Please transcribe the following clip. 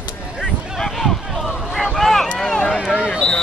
There you go.